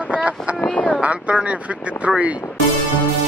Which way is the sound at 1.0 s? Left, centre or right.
Centre.